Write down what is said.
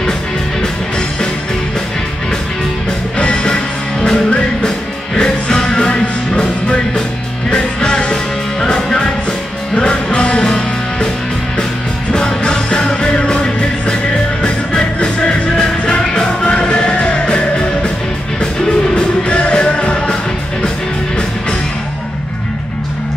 Wall Street's belief, it's a nice roast beef gets dashed against the co-op. To either come down a beer or your kiss again, makes a big decision and tell nobody. Ooh, yeah.